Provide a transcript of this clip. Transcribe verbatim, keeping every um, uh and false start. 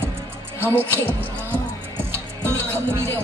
I'm okay. When it come to me, they don't.